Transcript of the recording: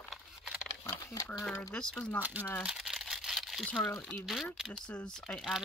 More paper. This was not in the tutorial either. This is, I added.